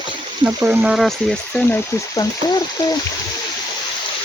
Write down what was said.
Напевно, раз є сцена, якісь концерти.